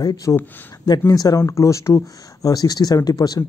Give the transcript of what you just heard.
Right? So that means around close to 60-70%